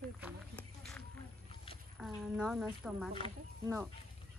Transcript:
Ah, no, no es tomate. No.